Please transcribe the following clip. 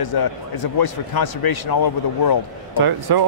Is a voice for conservation all over the world. So.